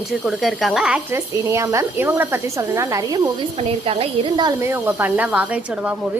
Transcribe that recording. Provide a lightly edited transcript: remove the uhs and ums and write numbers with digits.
Entry கொடுக்க இருக்காங்க actress Iniya ma'am. இவங்களை பற்றி சொல்லணும்னா நிறைய மூவிஸ் பண்ணியிருக்காங்க. இருந்தாலுமே இவங்க பண்ண வாகை சூடவா மூவி.